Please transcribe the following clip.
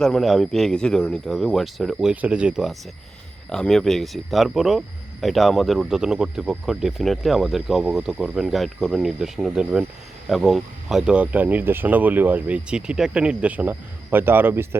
তার মানে আমি পেয়ে গেছি ধরে নিতে হবে, ওয়েবসাইটে যেহেতু আছে আমিও পেয়ে গেছি। তারপরও এটা আমাদের ঊর্ধ্বতন কর্তৃপক্ষ ডেফিনেটলি আমাদেরকে অবগত করবেন, গাইড করবেন, নির্দেশনা দেবেন এবং হয়তো একটা নির্দেশনাবলীও আসবে। এই চিঠিটা একটা নির্দেশনা, হয়তো আরও বিস্তারিত।